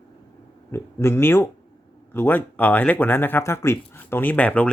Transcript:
1 นิ้ว หรือว่าให้เล็กกว่านั้นนะครับ ถ้ากลีบตรงนี้แบบเรา